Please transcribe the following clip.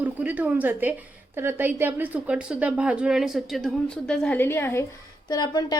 कुरकुरीत होऊन जाते. तर आता इथे आपली सुकटसुद्धा भाजून आणि स्वच्छ धुवूनसुद्धा झालेली आहे. तर आपण त्या